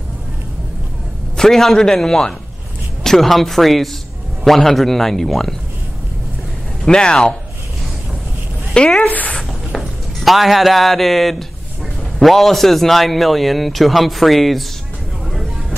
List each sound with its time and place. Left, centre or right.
1.3 s a man's voice: centre
6.9 s a man's voice: centre
8.7 s speech: centre
9.1 s speech: left
9.8 s speech: centre